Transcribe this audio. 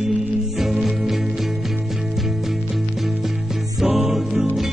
Sodom.